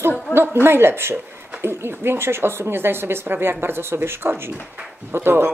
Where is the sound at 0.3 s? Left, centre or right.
Right.